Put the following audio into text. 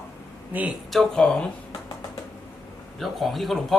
นี่เจ้าของ ที่เขาหลวงพ่อ